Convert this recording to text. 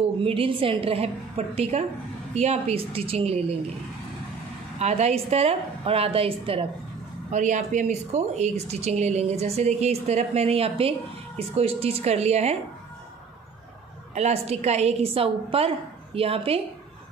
Middle centre है पट्टी का, यहाँ पे स्टिचिंग ले लेंगे, आधा इस तरफ और आधा इस तरफ, और यहाँ पे हम इसको एक स्टिचिंग ले लेंगे। जैसे देखिए इस तरफ मैंने यहाँ पे इसको स्टिच कर लिया है, इलास्टिक का एक हिस्सा ऊपर यहाँ पे।